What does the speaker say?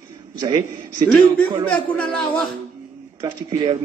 Vous savez, c'était un Ligne bi colon ubbeeku na laa wax. Particulièrement.